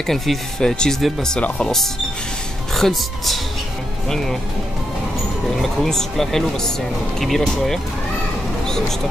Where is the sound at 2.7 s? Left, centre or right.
Centre.